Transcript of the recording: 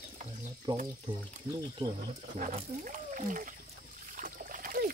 Nó lâu rồi, lâu rồi nó.